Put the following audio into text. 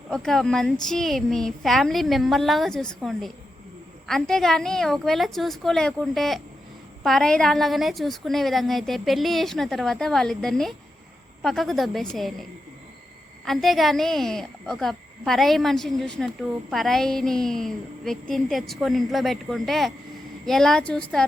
ఒక మంచి మీ ఫ్యామిలీ మెంబర్లాగా చూసుకోండి. అంతేగాని ఒకవేళ చూసుకోలేకుంటే పరాయి దానిలాగానే చూసుకునే విధంగా అయితే పెళ్ళి చేసిన తర్వాత వాళ్ళిద్దరిని పక్కకు దొబ్బేసేయండి. అంతేగాని ఒక పరాయి మనిషిని చూసినట్టు పరాయిని వ్యక్తిని తెచ్చుకొని ఇంట్లో పెట్టుకుంటే ఎలా చూస్తారు?